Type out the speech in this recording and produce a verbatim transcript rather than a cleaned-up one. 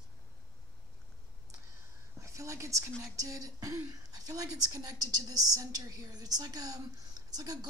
I feel like it's connected. I feel like it's connected to this center here. It's like a, it's like a